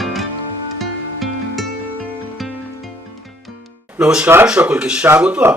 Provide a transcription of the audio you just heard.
নমস্কার, সকলকে স্বাগত।